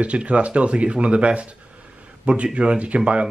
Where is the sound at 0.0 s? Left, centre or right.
Right.